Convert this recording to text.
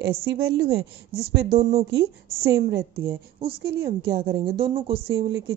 ऐसी वैल्यू है जिस पे दोनों की सेम रहती है। उसके लिए हम क्या करेंगे, दोनों को सेम लेके।